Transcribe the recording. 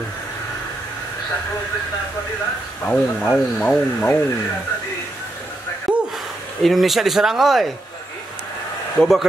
Maung, maung, maung, maung. Indonesia diserang, oi. Babak.